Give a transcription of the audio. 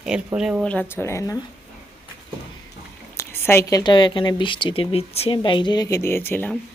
এরপরে ওরা চড়ে না। সাইকেলটাও এখানে বৃষ্টিতে ভিজছে, বাইরে রেখে দিয়েছিলাম।